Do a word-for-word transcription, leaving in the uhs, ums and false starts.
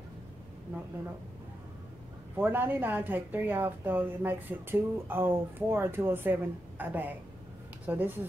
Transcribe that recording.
No, no, no. four ninety-nine, take three off, though it makes it two oh four or two oh seven a bag. So this is